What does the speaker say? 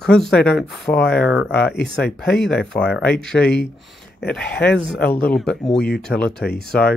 Because they don't fire SAP, they fire HE, it has a little bit more utility. So